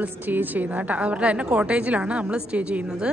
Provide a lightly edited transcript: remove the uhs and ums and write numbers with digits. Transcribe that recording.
Stay ചെയ്യുന്നത് കേട്ടോ. അവരുടെ തന്നെ കോട്ടേജിലാണ് നമ്മൾ സ്റ്റേ ചെയ്യുന്നത്.